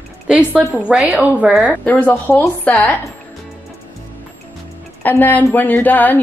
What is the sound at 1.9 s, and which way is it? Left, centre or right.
A woman's voice, left.